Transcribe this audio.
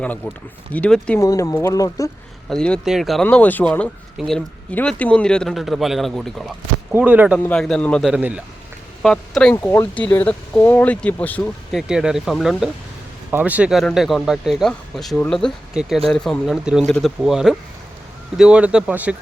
കണക്കൂട്ടാം. 23-ന് മുകളിലോട്ട് അത് 27 കറന്ന പശുവാണ് എങ്കിലും 23 22 ലിറ്റർ പാല് കണക്ക് കൂട്ടിക്കോളാം. കൂടുതലായിട്ടൊന്നും വാഗ്ദാനം നമ്മൾ തരുന്നില്ല. അപ്പോൾ അത്രയും ക്വാളിറ്റിയിൽ വരുന്ന ക്വാളിറ്റി പശു KK diary ഫാമിലുണ്ട്. ആവശ്യക്കാരുണ്ടെങ്കിൽ കോൺടാക്ട് ചെയ്യുക. പശു ഉള്ളത് KK diary ഫാമിലാണ്, തിരുവനന്തപുരത്ത് പോവാറ്. ഇതുപോലത്തെ പശു.